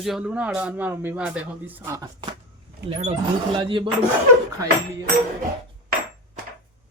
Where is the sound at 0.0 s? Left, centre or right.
Centre.